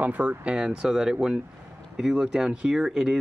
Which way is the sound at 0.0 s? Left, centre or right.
Right.